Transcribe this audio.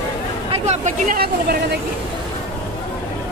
Ai, gua apa kini aku barang lagi.